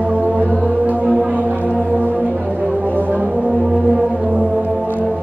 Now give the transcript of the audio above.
(no speech)